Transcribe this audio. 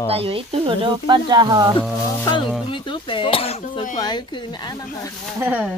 Ta yếu ít tu rồi ban ra hả? Sao tụi mình tu về, rồi khoai cứ mẹ ăn hả?